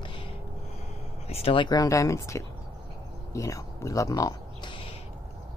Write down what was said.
I still like round diamonds too. You know, we love them all.